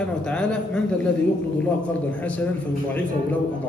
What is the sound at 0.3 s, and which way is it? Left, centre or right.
Speech, centre.